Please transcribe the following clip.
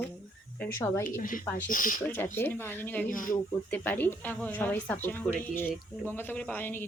কারণ সবাই একটু পাশে থেকো, যাতে আমি গ্রো করতে পারি। সবাই সাপোর্ট করে দিয়ে একটু। গঙ্গাসাগরে পাওয়া যায়নি।